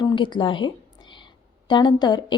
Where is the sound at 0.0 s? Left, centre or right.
Centre.